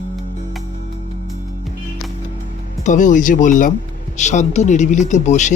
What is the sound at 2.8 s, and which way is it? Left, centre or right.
Speech, left.